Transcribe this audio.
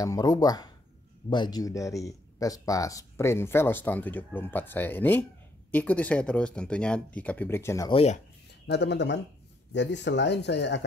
Merubah baju dari Vespa Sprint Veloz tahun 74 saya ini. Ikuti saya terus tentunya di Kapi Break Channel. Oh ya, nah teman-teman, jadi selain saya akan